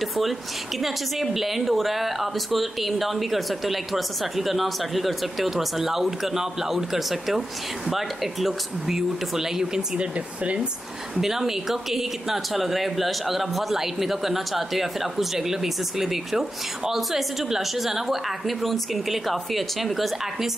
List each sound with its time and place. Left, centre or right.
0.8 s speech: centre
9.9 s speech: right
11.1 s speech: centre